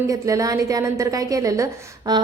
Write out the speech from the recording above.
घेतलेलं आणि त्यानंतर काय केलेलं.